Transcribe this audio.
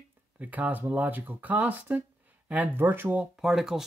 the cosmological constant, and virtual particle